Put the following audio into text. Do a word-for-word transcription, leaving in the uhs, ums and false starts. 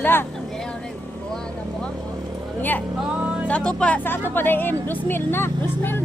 La. Nya. Sa ato pa, sa ato pa D M, dos mil na. Dos mil.